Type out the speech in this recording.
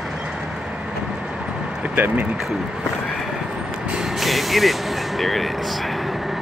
Look at that Mini Coupe. Can't get it. There it is.